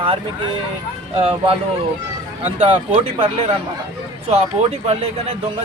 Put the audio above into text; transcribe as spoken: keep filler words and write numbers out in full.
ఆర్మీకి ఆ, వాళ్ళు అంత పోటీ పడలేరు అనమాట. సో ఆ పోటీ పడలేకనే దొంగ.